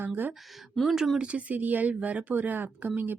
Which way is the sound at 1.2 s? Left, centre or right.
Right.